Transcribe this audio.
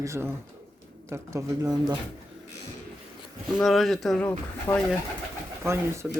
Także o, tak to wygląda. No na razie ten rok fajnie, fajnie sobie.